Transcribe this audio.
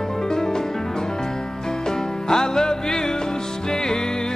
I love you still.